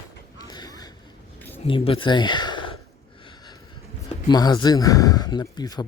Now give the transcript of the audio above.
Ніби цей магазин.